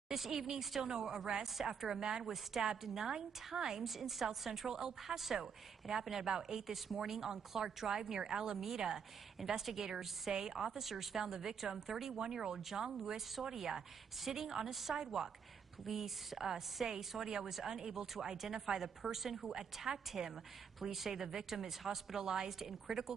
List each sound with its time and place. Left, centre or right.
0.8 s a woman's voice: centre
2.2 s a woman's voice: centre
3.8 s a woman's voice: centre; by 9.0 s right
9.4 s a woman's voice: centre
19.5 s a woman's voice: centre
20.8 s a woman's voice: centre